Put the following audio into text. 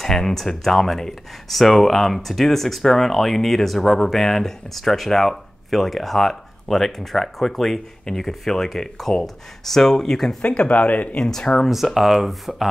Tend to dominate. So to do this experiment, all you need is a rubber band and stretch it out, feel like it hot, let it contract quickly, and you could feel like it cold. So you can think about it in terms of